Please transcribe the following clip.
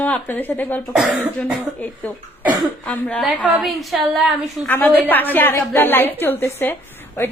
আপনাদের সাথে গল্প করানোর জন্য। এই তো আমরা দেখা হবে ইনশাআল্লাহ, আমি সুস্থ হইলে আমার আমাদের পাশে আরেকটা makeup লাইভে। লাইভ চলতেছে।